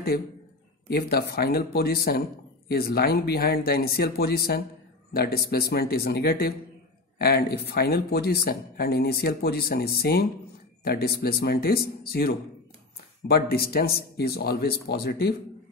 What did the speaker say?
If the final position is lying behind the initial position, the displacement is negative, and if final position and initial position is same, the displacement is zero. But distance is always positive.